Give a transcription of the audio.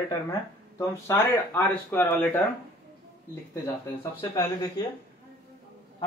Term है, तो हम सारे are square वाले टर्म लिखते जाते हैं। सबसे पहले देखिए।